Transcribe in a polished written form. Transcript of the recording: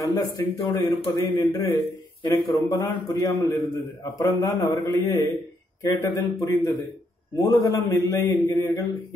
நல்ல ஸ்ட்ரெங்தோடு இருப்பதேன் என்று எனக்கு ரொம்ப நாள் புரியாமல் இருந்தது. அப்புறம்தான் அவர்களையே கேட்டதில் புரிந்தது. மூலதனம் இல்லை என்கிறீர்கள்.